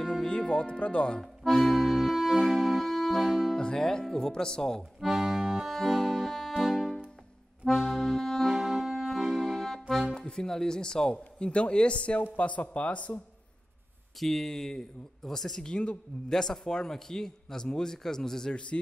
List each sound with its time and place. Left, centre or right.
0.0 s music: centre
0.3 s speech: left
1.2 s accordion: centre
3.5 s a man's voice: centre
5.0 s accordion: centre
6.5 s music: centre
7.8 s accordion: centre
8.5 s music: centre
8.9 s accordion: centre
10.1 s speech: centre; by 13.2 s left
14.2 s a man's voice: centre
15.7 s speech: left
16.3 s a man's voice: centre
18.5 s speech: left